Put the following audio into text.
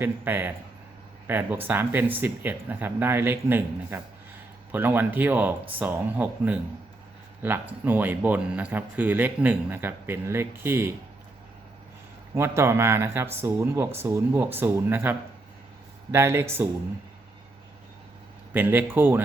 เป็น 8 8บวก3เป็น 11นะครับได้เลข1นะครับ ผลรางวัลที่ออก 261 หลักหน่วยบนนะครับคือเลข1นะครับเป็นเลขคี่ งวดต่อมานะครับ0บวก0บวก0นะครับ ได้เลข 0 เป็นเลขคู่นะ